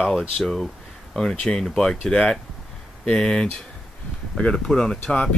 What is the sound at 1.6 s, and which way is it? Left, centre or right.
Speech, centre.